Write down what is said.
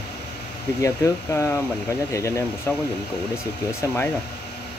Video trước mình có giới thiệu cho anh em một số cái dụng cụ để sửa chữa xe máy rồi.